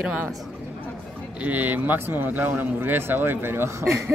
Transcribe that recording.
Firmabas. Máximo me clavo una hamburguesa hoy, pero.